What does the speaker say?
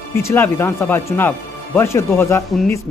पिछला विधानसभा चुनाव वर्ष 2019 में।